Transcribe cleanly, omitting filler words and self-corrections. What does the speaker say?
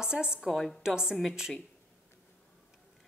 Process called dosimetry.